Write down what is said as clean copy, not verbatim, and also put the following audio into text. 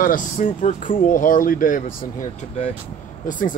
Got a super cool Harley Davidson here today. This thing's a